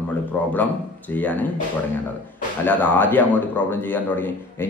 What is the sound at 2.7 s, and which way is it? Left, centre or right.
Speech, centre.